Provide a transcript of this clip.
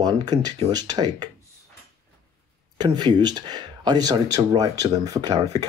One continuous take. Confused, I decided to write to them for clarification.